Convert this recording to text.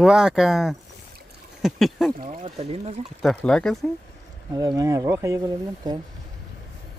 Vaca. No, está lindo, sí. Está flaca, sí. A ver, me roja yo con los lentes.